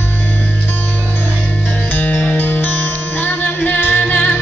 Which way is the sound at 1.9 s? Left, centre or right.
Left.